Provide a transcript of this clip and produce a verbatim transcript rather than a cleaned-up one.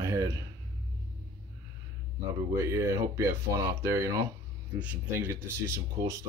Head. I'll be with you. I hope you have fun out there, you know. Do some things, get to see some cool stuff.